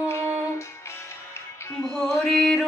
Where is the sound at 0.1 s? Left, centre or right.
Left.